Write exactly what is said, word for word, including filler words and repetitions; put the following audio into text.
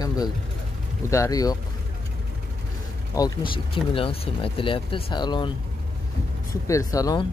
Bo'ldi. Udari yo'q. oltmish ikki million so'm aytilyapti. Salon super salon.